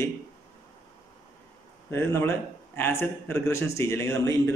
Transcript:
അതായത് നമ്മൾ acid regression stage അല്ലെങ്കിൽ നമ്മൾ.